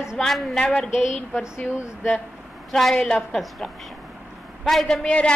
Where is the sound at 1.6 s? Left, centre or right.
Left.